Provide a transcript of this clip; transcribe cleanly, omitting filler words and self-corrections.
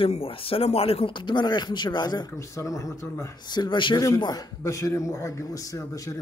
Muḥ. Ssalamu ɛlikum, qeddem-aneɣ ixef-nnec beɛda. Ɛlikum ssalam wa raḥmatu Llah. Si Lbaciri Muḥ. Baciri Muḥ, Baciri.